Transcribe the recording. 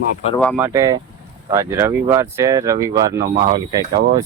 ફરવા માટે. આજ રવિવાર છે, રવિવારનો માહોલ કંઈક આવો.